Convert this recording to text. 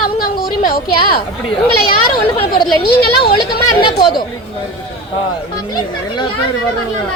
அவங்க அவங்க உரிமை, ஓகேயா? உங்களை யாரும் ஒண்ணு பண்ண போறது இல்ல. நீங்க எல்லாம் ஒழுக்கமா இருந்தா போதும். எல்லா பேரும் வர்றவங்க.